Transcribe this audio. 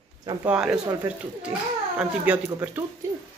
Shampoo aerosol per tutti, antibiotico per tutti.